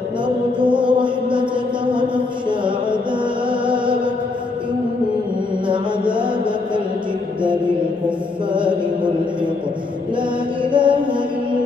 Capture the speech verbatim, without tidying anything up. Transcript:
نرجو رحمتك ونخشى عذابك، إن عذابك الجد بالكفار ملحق. لا إله إلا.